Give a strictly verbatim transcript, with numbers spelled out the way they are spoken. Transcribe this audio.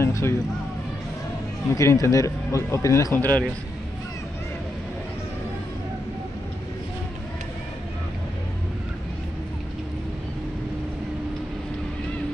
En lo suyo. No quieren entender opiniones contrarias.